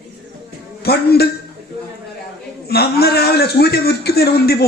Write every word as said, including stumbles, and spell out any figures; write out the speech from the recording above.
പണ്ട് നന്ന രാവിലെ സൂര്യൻ ഉദിക്കുന്നതിന് മുന്തി.